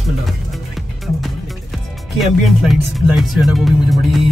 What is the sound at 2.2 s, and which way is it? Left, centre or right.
Speech, centre.